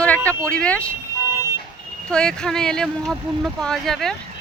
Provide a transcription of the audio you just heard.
একটা পরিবেশ, তো এখানে এলে মহাপুণ্য পাওয়া যাবে।